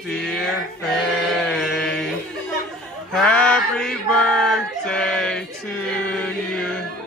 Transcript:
Dear Faith, happy birthday to you.